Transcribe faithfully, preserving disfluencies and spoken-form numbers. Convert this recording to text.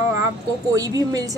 आपको कोई भी मिल।